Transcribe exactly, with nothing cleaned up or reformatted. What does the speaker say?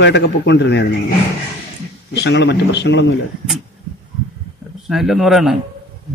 ആയിട്ടൊക്കെ പൊയ്ക്കൊണ്ടിരുന്നായിരുന്നു. പ്രശ്നങ്ങൾ മറ്റു പ്രശ്നങ്ങളൊന്നുമില്ല. പ്രശ്നമില്ലെന്ന് പറയണേ.